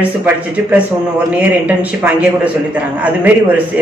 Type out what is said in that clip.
படிச்சுட்டு plus 1 year internship அங்கேயே கூட சொல்லித்தராங்க. அதுமாரி ஒரு.